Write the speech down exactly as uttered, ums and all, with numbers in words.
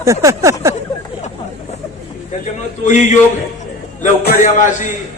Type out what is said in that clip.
त्याच्यामुळे तोही योग लवकर यावा अशी.